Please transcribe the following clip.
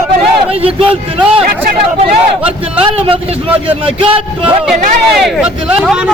వెయ్యి గొంతులు. వర్ధిల్లాలి మందకృష్ణ మాదిగ గారి నాయకత్వం. వర్ధిల్లాలి.